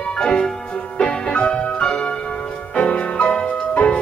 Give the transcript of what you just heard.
(no speech)